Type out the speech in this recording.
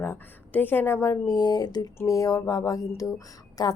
তো এখানে আমার মেয়ে, দুই মেয়ে, ওর বাবা কিন্তু কাজ।